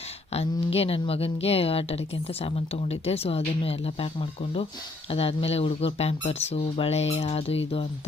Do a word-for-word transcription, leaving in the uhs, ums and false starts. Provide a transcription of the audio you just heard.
ಹಂಗೆ ನನ್ನ ಮಗನಿಗೆ ಆಟ ಆಡೋಕ್ಕೆ ಅಂತ ಸಾಮಾನು ತೊಗೊಂಡಿದ್ದೆ. ಸೊ ಅದನ್ನು ಎಲ್ಲ ಪ್ಯಾಕ್ ಮಾಡಿಕೊಂಡು, ಅದಾದಮೇಲೆ ಹುಡುಗರು ಪ್ಯಾಂಪರ್ಸು, ಬಳೆ, ಅದು ಇದು ಅಂತ.